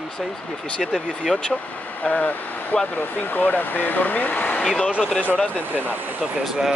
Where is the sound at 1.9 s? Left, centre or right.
Left.